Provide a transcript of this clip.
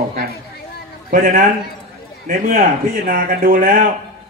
กัน เพราะฉะนั้น ในเมื่อพิจารณากันดูแล้ว